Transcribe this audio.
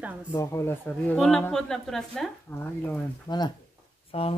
Xudo xohlasa bu yerda Qo'llab-quvvatlab turasizlar. Ha, iloyim. Mana.